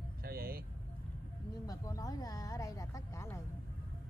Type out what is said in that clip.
Sao vậy? Nhưng mà cô nói ra ở đây là tất cả là.